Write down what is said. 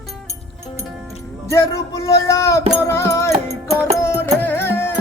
যে রূপ লয়া বড়াই করো রে।